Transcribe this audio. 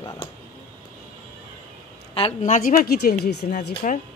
আর নাজিফার কি চেঞ্জ হয়েছে? নাজিফার?